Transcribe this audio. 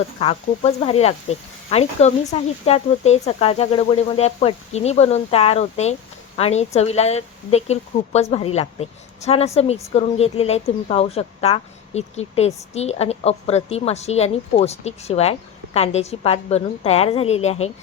खा, खूपच भारी लागते आणि कमी साहित्यात होते. सकाळच्या गडबडीमध्ये पटकिनी बनवून तयार होते आणि चवीला देखील खूपच भारी लागते. छान असं मिक्स करून घेतलेलं आहे, तुम्ही पाहू शकता. इतकी टेस्टी आणि अप्रतिम अशी आणि पौष्टिक शिवाय कांद्याची पात बनवून तयार झालेली आहे.